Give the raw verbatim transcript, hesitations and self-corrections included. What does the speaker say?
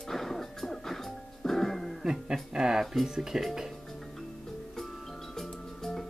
Piece of cake.